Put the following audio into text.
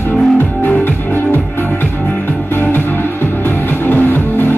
(no speech)